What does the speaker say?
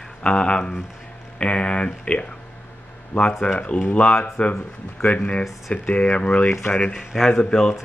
And yeah, lots of goodness today. I'm really excited. It has a built